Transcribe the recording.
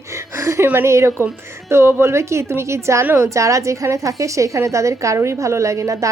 মানে এরকম। তো ও বলবে কি, তুমি কি জানো যারা যেখানে থাকে সেখানে তাদের কারোরই ভালো লাগে না।